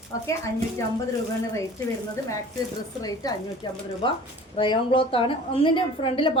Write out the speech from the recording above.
Okay, 550 രൂപയാണ് rate വരുന്നത്. Maxi dress rate 550 രൂപ. റയോൺ ക്ലോത്ത് ആണ്. ഒന്നിന്റെ ഫ്രണ്ടിലെ.